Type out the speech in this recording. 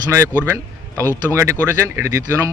করবেন, তারপর উত্তরবঙ্গে একটি করেছেন, এটি দ্বিতীয় নম্বর।